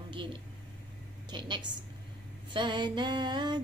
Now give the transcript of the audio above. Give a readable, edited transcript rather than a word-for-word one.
Gini. Okay, next. Fanada.